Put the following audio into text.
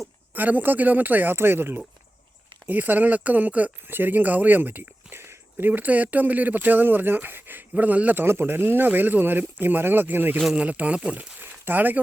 അരമുക്കാൽ kilometre യാത്ര ചെയ്തിട്ടുള്ളൂ. ഈ സ്ഥലങ്ങളിലൊക്കെ നമുക്ക് ശരിക്കും കവർ ചെയ്യാൻ പറ്റി. പിന്നെ ഇവിടുത്തെ ഏറ്റവും വലിയൊരു പ്രത്യേകത എന്ന് പറഞ്ഞാൽ ഇവിടെ നല്ല തണുപ്പുണ്ട്. എന്നാ വെയിലത്ത് വന്നാലും ഈ മരങ്ങളൊക്കെ ഇങ്ങനെ നിൽക്കുന്നത് നല്ല തണുപ്പുണ്ട്. താഴേക്ക്.